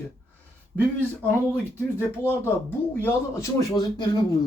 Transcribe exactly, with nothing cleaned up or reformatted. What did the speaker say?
Bir biz Anadolu'da gittiğimiz depolarda bu yağların açılmış vaziyetlerini buluyoruz.